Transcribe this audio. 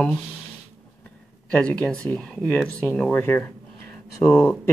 As you can see, you have seen over here. So